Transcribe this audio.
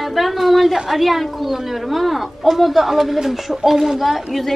Ben normalde Ariel kullanıyorum ama Omo'da alabilirim. Şu Omo'da 150.